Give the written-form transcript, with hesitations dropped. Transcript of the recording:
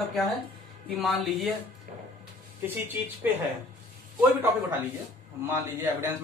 क्या है कि मान लीजिए किसी चीज पे है, कोई भी टॉपिक उठा लीजिए, मान लीजिए एविडेंस।